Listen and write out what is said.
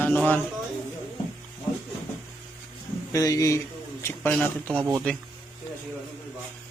Anuhan. Pero i-check pa rin natin ito mabuti.